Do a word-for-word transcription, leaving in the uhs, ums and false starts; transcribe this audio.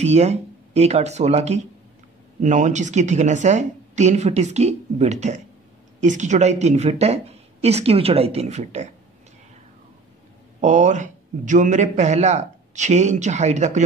है एक आठ सोलह की, नौ इंच इसकी थिकनेस है, तीन फीट इसकी विड्थ है, इसकी चौड़ाई तीन फीट है, इसकी भी चौड़ाई तीन फीट है। और जो मेरे पहला छः इंच हाइट तक जो।